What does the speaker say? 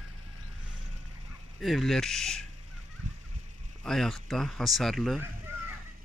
Evler ayakta, hasarlı.